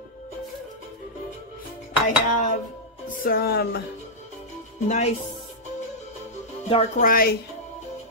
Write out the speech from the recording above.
I have some nice dark rye.